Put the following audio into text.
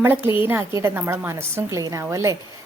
നമ്മൾ ക്ലീൻ ആക്കിയിട്ട് നമ്മുടെ മനസ്സും ക്ലീൻ ആവും അല്ലേ?